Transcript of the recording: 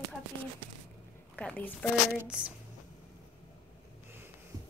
Puppy. Got these birds.